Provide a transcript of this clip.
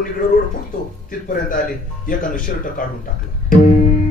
इकडे रोड फुटतो तिथपर्यंत आले. एकानं शर्ट काढून टाकला.